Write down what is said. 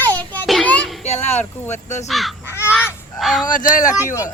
પેલા હરખું વત્તો શું? અજય લખ્યું.